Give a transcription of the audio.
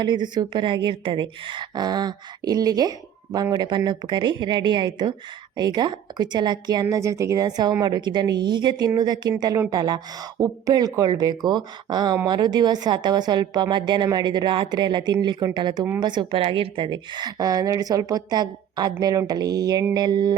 ಇದು ಸೂಪರಾಗಿರ್ತದೆ. ಇಲ್ಲಿಗೆ ಬಂಗುಡೆ ಪನ್ನೊಪ್ಪು ಕರಿ ರೆಡಿ ಆಯಿತು. ಈಗ ಕುಚ್ಚಲಕ್ಕಿ ಅನ್ನ ಜೊತೆಗೆ ಇದನ್ನು ಸರ್ವ್ ಮಾಡಬೇಕು. ಇದನ್ನು ಈಗ ತಿನ್ನುವುದಕ್ಕಿಂತಲೂ ಉಂಟಲ್ಲ, ಉಪ್ಪು ಎಳ್ಕೊಳ್ಬೇಕು. ಮರುದಿವಸ ಅಥವಾ ಸ್ವಲ್ಪ ಮಧ್ಯಾಹ್ನ ಮಾಡಿದರೆ ರಾತ್ರಿ ಎಲ್ಲ ತಿನ್ನಲಿಕ್ಕೆ ಉಂಟಲ್ಲ, ತುಂಬ ಸೂಪರಾಗಿರ್ತದೆ. ನೋಡಿ, ಸ್ವಲ್ಪ ಹೊತ್ತಾದ ಆದಮೇಲೆ ಉಂಟಲ್ಲ, ಈ ಎಣ್ಣೆಲ್ಲ.